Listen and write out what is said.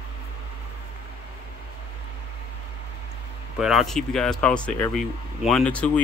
But I'll keep you guys posted every 1 to 2 weeks.